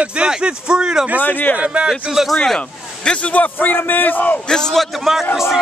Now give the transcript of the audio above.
This is freedom right here. This is freedom. Like. This is what freedom is. This is what democracy